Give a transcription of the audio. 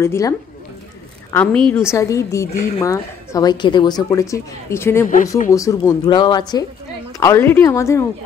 দিলাম। আমি, রুষাদি, দিদি, মা সবাই খেতে বসে পড়েছি। পিছনে বসুর বন্ধুরাও আছে। অলরেডি আমাদের।